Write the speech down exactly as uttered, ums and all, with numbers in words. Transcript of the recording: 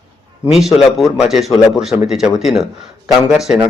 मी सोलापूर माझे सोलापूर समितीच्या वतीनं कामगार सेना.